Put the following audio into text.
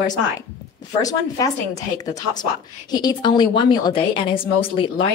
By. The first one, fasting, take the top spot. He eats only one meal a day and is mostly light.